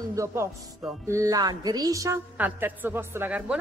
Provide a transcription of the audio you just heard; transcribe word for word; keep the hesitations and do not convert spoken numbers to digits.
Posto la gricia, al terzo posto la carbonara.